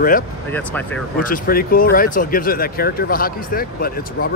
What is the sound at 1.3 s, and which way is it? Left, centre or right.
Speech, left.